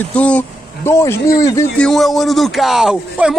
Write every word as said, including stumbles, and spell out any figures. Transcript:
Tu, dois mil e vinte e um é o ano do carro. Oi,